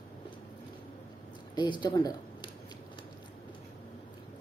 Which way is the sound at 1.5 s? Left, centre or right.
Centre.